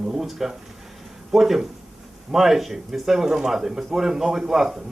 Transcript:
Луцька. Потім, маючи місцеві громади, ми створюємо новий кластер.